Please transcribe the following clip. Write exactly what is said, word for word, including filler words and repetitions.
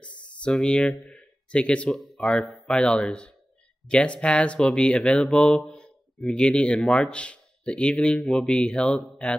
Souvenir tickets are five dollars. Guest pass will be available beginning in March. The evening will be held at.